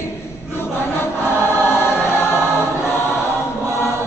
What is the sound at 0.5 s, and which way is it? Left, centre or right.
Choir, left.